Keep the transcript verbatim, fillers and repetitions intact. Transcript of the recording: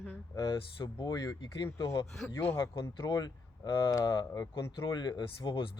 е, з собою. І крім того, йога — контроль, е, контроль свого здоров'я.